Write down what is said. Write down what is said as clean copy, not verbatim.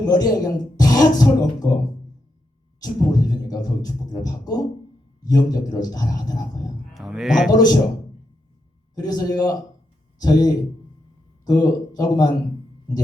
머리에 그냥 딱 손 얹고 축복을 해주니까 그 축복기를 받고 영접기를 따라하더라고요. 아멘. 나 떨으셔. 그래서 제가 저희 그 조그만 이제.